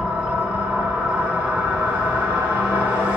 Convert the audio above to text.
(no speech)